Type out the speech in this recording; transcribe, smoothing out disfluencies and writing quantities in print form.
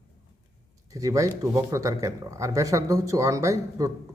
3/2 বক্রতার কেন্দ্র। আর ব্যাসার্ধ হচ্ছে 1 বাই রুট।